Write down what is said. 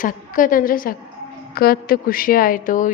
ಸಖತ್ ಅಂದರೆ ಸಖತ್ತು ಖುಷಿ ಆಯಿತು.